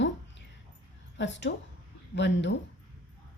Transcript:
First ಒಂದು.